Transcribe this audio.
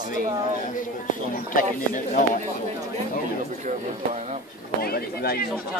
Greenhouse, but some taking in at night, sort of thing, you know. Or when it rains.